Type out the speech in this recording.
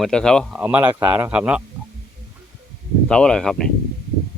หัวจะเสาเอามารักษาเนาะครับเนาะ เสาอะไรครับนี่